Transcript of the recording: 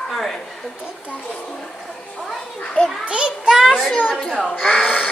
All right. Where do you want to go?